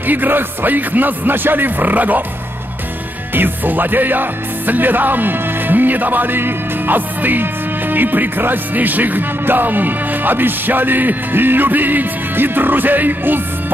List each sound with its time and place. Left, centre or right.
0.0 s music: right
3.3 s speech: right
7.9 s music: right